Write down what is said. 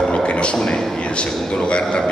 Lo que nos une y en segundo lugar también.